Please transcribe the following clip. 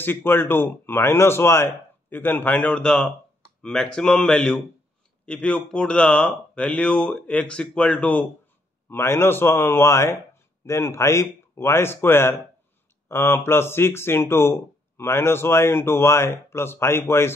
Equal to minus y, you can find out the maximum value. If you put the value x equal to minus y, then 5y square plus 6 into minus y into y plus 5y.